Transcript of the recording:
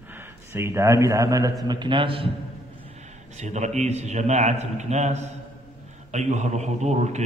السيد عامل عمالة مكناس، السيد رئيس جماعة مكناس، أيها الحضور الكريم.